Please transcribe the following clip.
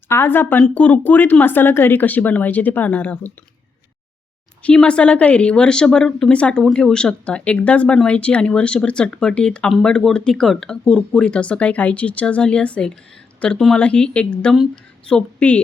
आज आपण कुरकुरीत मसाला कैरी कशी बनवायची ते पाहणार आहोत. ही मसाला कैरी वर्षभर तुम्ही साठवून ठेवू शकता. एकदाच बनवायची आणि वर्षभर चटपटीत, आंबट, गोड, तिखट, कुरकुरीत असं काही खायची इच्छा झाली असेल तर तुम्हाला ही एकदम सोपी.